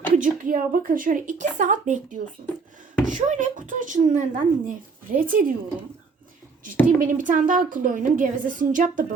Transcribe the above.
Gıcık ya. Bakın şöyle 2 saat bekliyorsunuz. Şöyle kutu açılımlarından nefret ediyorum. Ciddiyim, benim bir tane daha akıllı oyunum Geveze Sincap da.